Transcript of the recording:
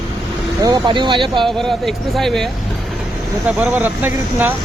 हे बघा, पाणी माझ्या बरोबर आता एक्सप्रेस हायवे आहे. आता बरोबर रत्नागिरीत ना.